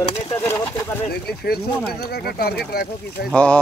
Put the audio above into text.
নেটটা ধরে হতে পারবে। দেখলি ফেলছো, একটা টার্গেট রাখো কি সাইজ।